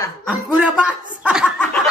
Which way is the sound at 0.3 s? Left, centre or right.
Centre.